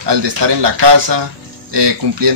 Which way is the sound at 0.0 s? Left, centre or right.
Right.